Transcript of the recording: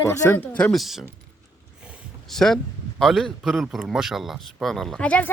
Bak sen temizsin. Sen Ali pırıl pırıl maşallah. Sübhanallah. Hocam.